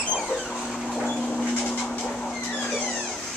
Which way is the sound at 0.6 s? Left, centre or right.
Centre.